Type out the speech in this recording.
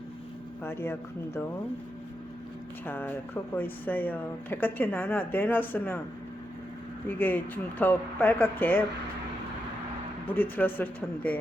마리아 금도 잘 크고 있어요. 바깥에 내놨으면 이게 좀 더 빨갛게 물이 들었을 텐데.